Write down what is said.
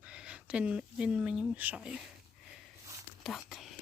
То він мені мішає. Так.